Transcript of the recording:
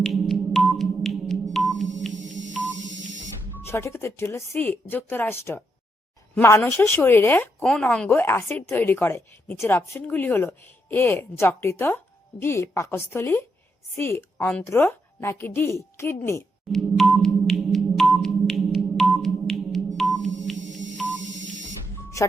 সঠিক উত্তরটি হলো সি যুক্তরাষ্ট্র। মানুষের শরীরে কোন অঙ্গ অ্যাসিড তৈরি করে? নিচের অপশনগুলি হলো এ যকৃত, বি পাকস্থলী, সি অন্ত্র, নাকি ডি কিডনি।